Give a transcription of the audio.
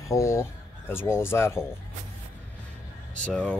hole as well as that hole. So